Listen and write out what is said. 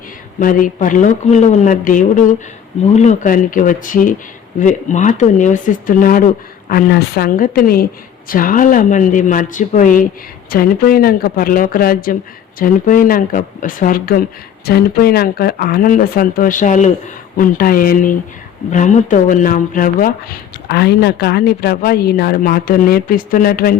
మరి పరలోకంలో ఉన్న దేవుడు భూలోకానికి వచ్చి మాతో నివసిస్తున్నాడు అన్న సంగతిని చాలామంది మర్చిపోయి చనిపోయినాక పరలోక రాజ్యం, చనిపోయినాక స్వర్గం, చనిపోయినాక ఆనంద సంతోషాలు ఉంటాయని భ్రమతో ఉన్నాం ప్రభా. ఆయన కానీ ప్రభా, ఈనాడు మాతో నేర్పిస్తున్నటువంటి.